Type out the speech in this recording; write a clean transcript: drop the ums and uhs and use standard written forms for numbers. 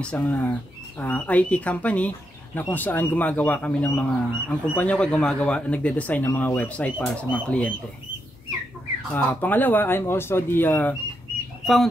Isang IT company na kung saan gumagawa kami ng mga, ang kumpanya ko ay gumagawa, nagde-design ng mga website para sa mga kliyente. Pangalawa, I'm also the founder.